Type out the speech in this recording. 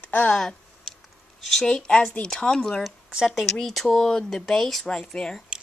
shape as the tumbler, except they retooled the base right there.